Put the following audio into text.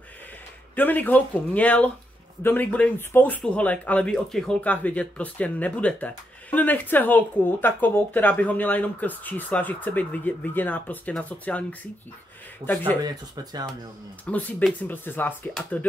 Dominik holku měl, Dominik bude mít spoustu holek, ale vy o těch holkách vědět prostě nebudete. On nechce holku takovou, která by ho měla jenom krz čísla, že chce být viděná prostě na sociálních sítích. Takže něco speciálního v ní. Musí být s prostě z lásky a td.